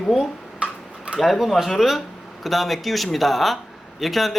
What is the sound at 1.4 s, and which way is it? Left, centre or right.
Speech, centre.